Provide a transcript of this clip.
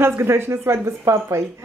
У нас годовщина свадьбы с папой.